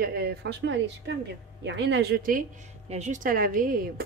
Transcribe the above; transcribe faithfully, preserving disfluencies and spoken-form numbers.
Euh, franchement, elle est super bien. Il n'y a rien à jeter, il y a juste à laver et.